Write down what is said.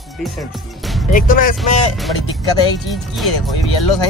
Decent shoes. एक तो ना इसमें बड़ी दिक्कत है एक चीज़ की, ये देखो ये येलो साइन।